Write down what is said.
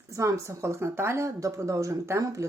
З вами психолог Наталя. Допродовжуємо тему.